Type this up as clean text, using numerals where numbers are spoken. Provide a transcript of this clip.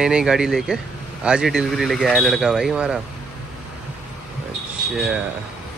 नई नई गाड़ी लेके आज ही डिलीवरी लेके आया लड़का भाई हमारा। अच्छा।